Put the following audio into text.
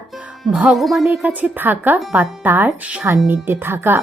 ভগবানের কাছে থাকা বা তার সান্নিধ্যে থাকা।